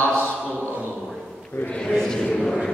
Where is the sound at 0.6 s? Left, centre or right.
Right.